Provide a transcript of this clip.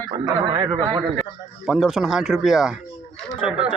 1560 રૂપિયા.